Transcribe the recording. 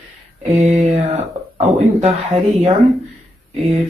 أو أنت حاليا.